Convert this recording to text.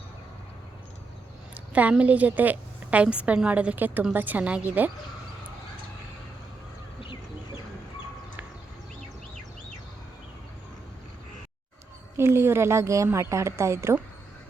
Family ಜೊತೆ time spend ಮಾಡೋದಕ್ಕೆ ತುಂಬ ಚೆನ್ನಾಗಿದೆ. ಇಲ್ಲಿ ಇವರೆಲ್ಲ ಗೇಮ್ ಆಟ ಆಡ್ತಾಯಿದ್ರು.